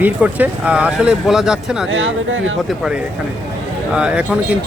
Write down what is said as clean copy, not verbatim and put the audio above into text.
ভিড় করছে। আসলে বলা যাচ্ছে না যে কি হতে পারে এখানে। এখন কিন্তু।